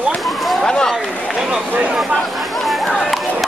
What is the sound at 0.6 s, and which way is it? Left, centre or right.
Speech, centre.